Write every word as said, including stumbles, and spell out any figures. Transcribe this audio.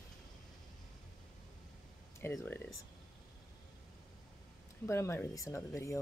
It is what it is. But I might release another video.